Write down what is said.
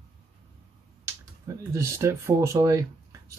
This is step 4, sorry.